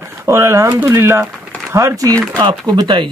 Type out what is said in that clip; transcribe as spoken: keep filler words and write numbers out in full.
और अल्हम्दुलिल्लाह हर चीज़ आपको बताई।